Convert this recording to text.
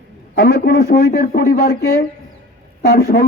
আমরা কোনো শহীদের পরিবারকে তার।